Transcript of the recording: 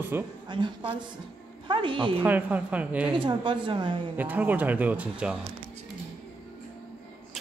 아니요, 빠졌어. 팔이 아, 팔. 예. 되게 잘 빠지잖아요, 얘가. 예, 탈골 잘 돼요, 진짜.